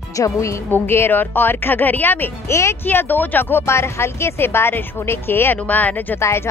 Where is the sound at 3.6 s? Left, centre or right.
Left.